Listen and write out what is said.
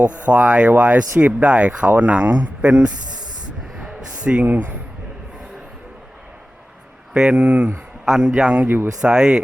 ควายวายชีพได้เขาหนัง เป็นสิ่ง เป็นอันยังอยู่ไซ